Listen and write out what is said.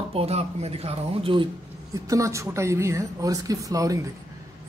पौधा आपको मैं दिखा रहा हूँ जो इतना छोटा ये भी है और इसकी फ्लावरिंग देखिए।